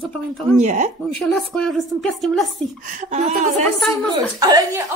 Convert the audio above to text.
Zapamiętałem? Nie. Bo mi się Les kojarzy z tym pieskiem Lassie. Dlatego zapamiętałem nazwę. Ale nie.